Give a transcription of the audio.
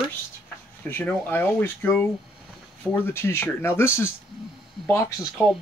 First, because you know I always go for the t-shirt. Now this box is called